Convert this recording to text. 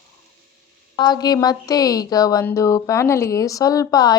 ಹಾಗೆ ಮತ್ತೆ ಈಗ ಒಂದು ಪ್ಯಾನಲ್ಗೆ ಸ್ವಲ್ಪ.